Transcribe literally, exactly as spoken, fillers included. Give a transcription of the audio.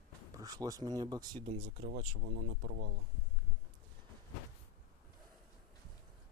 Прийшлось мені епоксидом закривати, щоб воно не порвало.